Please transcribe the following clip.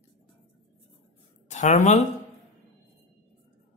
Thermal.